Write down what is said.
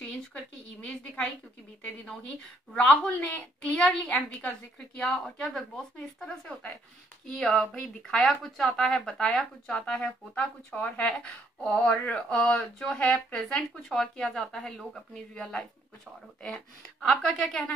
Change करके image दिखाई, क्योंकि बीते दिनों ही राहुल ने क्लियरली एमवी का जिक्र किया। और क्या बिग बॉस में इस तरह से होता है कि भाई दिखाया कुछ जाता है, बताया कुछ जाता है, होता कुछ और है और जो है प्रेजेंट कुछ और किया जाता है, लोग अपनी रियल लाइफ में कुछ और होते हैं। आपका क्या कहना?